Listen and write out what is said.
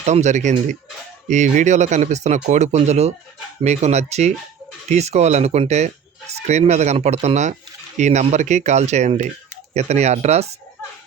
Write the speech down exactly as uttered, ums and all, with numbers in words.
జరిగింది. ఈ వీడియోలో కనిపిస్తున్న కోడి పుంజులు మీకు నచ్చి తీసుకోవాలనుకుంటే స్క్రీన్ మీద కనపడుతున్న ఈ నెంబర్కి కాల్ చేయండి. ఇతని అడ్రస్.